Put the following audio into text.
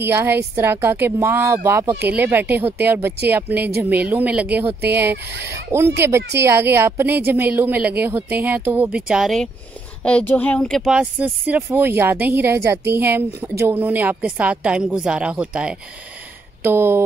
किया है इस तरह का कि माँ बाप अकेले बैठे होते हैं और बच्चे अपने झमेलों में लगे होते हैं, उनके बच्चे आगे अपने झमेलों में लगे होते हैं, तो वो बेचारे जो हैं उनके पास सिर्फ वो यादें ही रह जाती हैं जो उन्होंने आपके साथ टाइम गुजारा होता है। तो।